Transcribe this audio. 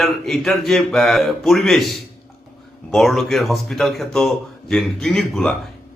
এটার যে পরিবেশ, বড়লোকের হসপিটাল খ্যাত যে ক্লিনিকগুলা।